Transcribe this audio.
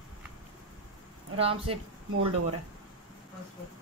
आराम से मोल्ड हो रहा है।